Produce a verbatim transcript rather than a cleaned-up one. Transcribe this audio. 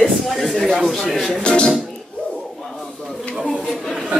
This one is in negotiation.